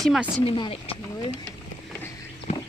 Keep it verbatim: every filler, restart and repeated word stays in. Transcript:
See my cinematic tour.